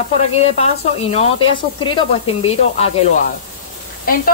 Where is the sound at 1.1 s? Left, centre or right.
Centre.